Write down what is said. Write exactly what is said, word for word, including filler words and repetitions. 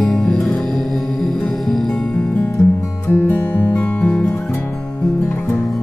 (no speech)